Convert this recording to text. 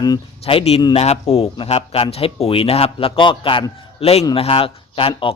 ใช้ดินนะครับปลูกนะครับ การใช้ปุ๋ยนะครับ แล้วก็การเร่งนะครับการออก